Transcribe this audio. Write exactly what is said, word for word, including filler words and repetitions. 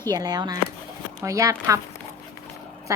ขียนแล้วนะ ขออนุญาตพับ